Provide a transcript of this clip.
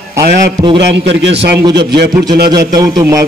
आया प्रोग्राम करके शाम को जब जयपुर चला जाता हूँ तो माँ।